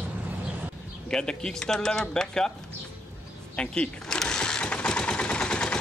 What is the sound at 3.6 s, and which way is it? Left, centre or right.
Sewing machine, centre.